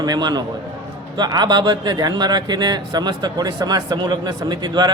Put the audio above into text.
મહેમાનો હોય. તો આ બાબતને ધ્યાનમાં રાખીને સમસ્ત કોળી સમાજ સમૂહ લગ્ન સમિતિ દ્વારા.